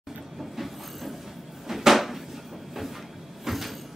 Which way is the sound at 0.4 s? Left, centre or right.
Centre.